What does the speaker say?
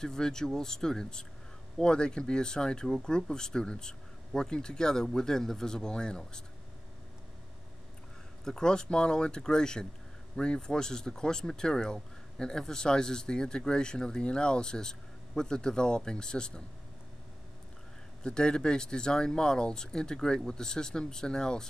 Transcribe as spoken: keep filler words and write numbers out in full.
Individual students, or they can be assigned to a group of students working together within the Visible Analyst. The cross-model integration reinforces the course material and emphasizes the integration of the analysis with the developing system. The database design models integrate with the systems analysis.